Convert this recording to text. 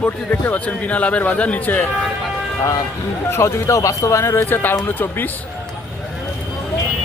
বোর্ডটি দেখতে পাচ্ছেন বিনা লাভের বাজার, নিচে সহযোগিতা ও বাস্তবায়নে রয়েছে তারুণ্য 24।